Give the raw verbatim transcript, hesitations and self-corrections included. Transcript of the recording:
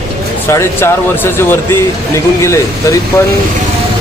साडेचार वर्षाचे वरती निघून गेले तरी पण.